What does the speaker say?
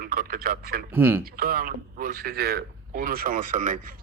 করতে চাচ্ছেন। তো আমরা বলছি যে কোনো সমস্যা নেই।